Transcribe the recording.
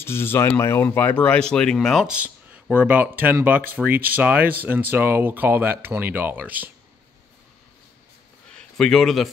To design my own vibra-isolating mounts were about 10 bucks for each size, and so we'll call that $20. If we go to the